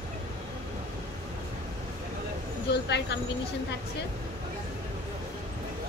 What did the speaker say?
জলপাইয়ের কম্বিনেশন থাকছে।